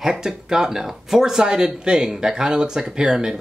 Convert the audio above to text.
Hectagon, no. Four-sided thing that kind of looks like a pyramid.